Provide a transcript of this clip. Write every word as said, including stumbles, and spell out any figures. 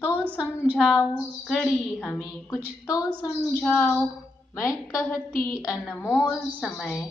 तो समझाओ, घड़ी हमें कुछ तो समझाओ, मैं कहती अनमोल समय।